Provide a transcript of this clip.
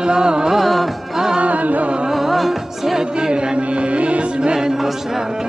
Άλλο, άλλο, σε τυραννισμένο στρατό.